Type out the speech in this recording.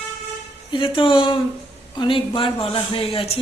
এটা তো অনেকবার বলা হয়ে গেছে।